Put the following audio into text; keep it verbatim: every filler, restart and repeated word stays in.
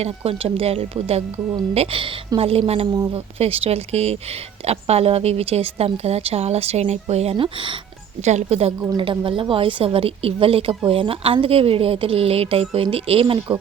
నాకు కొంచెం జలుబు దగ్గు ఉండే, మళ్ళీ మనము ఫెస్టివల్కి అప్పాలు అవి ఇవి చేస్తాం కదా, చాలా స్ట్రెయిన్ అయిపోయాను. జలుబు దగ్గు ఉండడం వల్ల వాయిస్ ఎవరి ఇవ్వలేకపోయాను. అందుకే వీడియో అయితే లేట్ అయిపోయింది, ఏమనుకో.